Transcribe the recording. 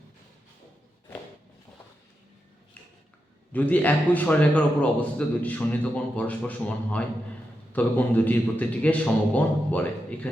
যদি একই সরলরেখার উপর অবস্থিত দুটি সন্নিহিত কোণ পরস্পর সমান হয় তবে কোণ দুটির প্রত্যেকটিকে সমকোণ বলে।